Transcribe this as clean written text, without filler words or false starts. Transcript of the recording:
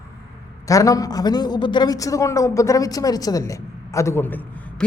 കാരണം അവന് ഉപദ്രവിച്ചത് കൊണ്ട്, ഉപദ്രവിച്ച് മരിച്ചതല്ലേ, അതുകൊണ്ട്.